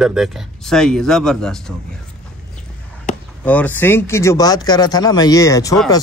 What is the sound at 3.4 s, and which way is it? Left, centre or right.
Speech, centre.